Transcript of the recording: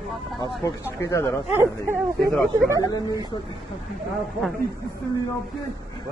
Hozir ko'k chiqib ketadi rostdan. Tezroq.